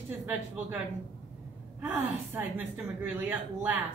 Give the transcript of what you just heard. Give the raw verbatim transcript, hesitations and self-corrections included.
His vegetable garden. Ah, sighed Mister McGreely, at last.